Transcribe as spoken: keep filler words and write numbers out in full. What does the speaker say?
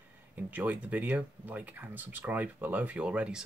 Enjoyed the video, like and subscribe below if you already.